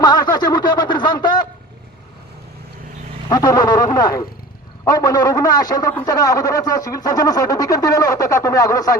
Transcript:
महाराष्ट्राचे मुख्यमंत्री सांगतात की तो मनोरुग्ण आहे. अहो, मनोरुग्ण असेल तर तुमच्याकडे अगोदरच civil surgeon certificate दिलेलं होतं का? तुम्ही अगोदर?